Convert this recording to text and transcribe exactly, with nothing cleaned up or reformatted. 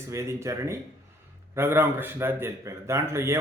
వేధించారని రఘురామకృష్ణరాజు తెలిపారు. దాంట్లో ఏ